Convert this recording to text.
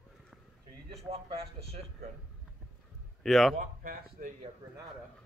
So you just walk past the cistern. Yeah. Walk past the Granada.